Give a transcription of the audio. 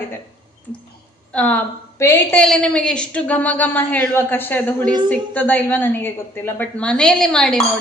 ಇದೆ. ಪೇಟೆಯಲ್ಲಿ ನಿಮಗೆ ಇಷ್ಟು ಘಮ ಘಮ ಹೇಳುವ ಕಷಾಯದ ಹುಡಿ ಸಿಗ್ತದಾ ಇಲ್ವಾ ನನಗೆ ಗೊತ್ತಿಲ್ಲ, ಬಟ್ ಮನೆಯಲ್ಲಿ ಮಾಡಿ ನೋಡಿ.